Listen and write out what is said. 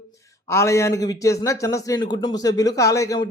ఆలయానికి విచ్చేసిన చిన్నశ్రీని కుటుంబ సభ్యులకు ఆలయ కమిటీ.